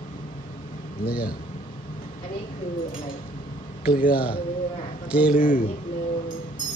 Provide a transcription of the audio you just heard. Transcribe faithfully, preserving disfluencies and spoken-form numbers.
เนี่ย อันนี้คืออะไร เกลือ เกลือ เกลือ นิดนึง